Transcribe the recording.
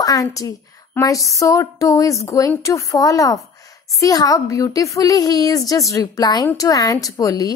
Auntie, my sore toe is going to fall off. See how beautifully he is just replying to Aunt Polly.